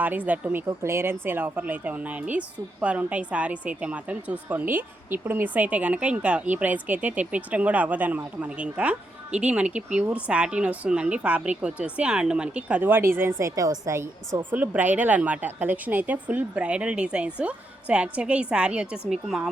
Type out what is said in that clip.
Saris that మీకు clearance sale ఆఫర్లు అయితే ఉన్నాయండి. సూపర్ ఉంటాయి సారీస్ అయితే మాత్రం, చూసుకోండి. ఇప్పుడు మిస్ అయితే కనుక ఇంకా ఈ ప్రైస్కి అయితే తెప్పించడం కూడా అవ్వదన్నమాట మనకి. ఇంకా ఇది మనకి ప్యూర్ సాటిన్ వస్తుందండి ఫ్యాబ్రిక్ వచ్చేసి. అండ్ మనకి కదువా డిజైన్స్ అయితే వస్తాయి. So full bridal అనమాట కలెక్షన్ అయితే, full bridal designs. So యాక్చువల్గా ఈ శారీ వచ్చేసి మీకు.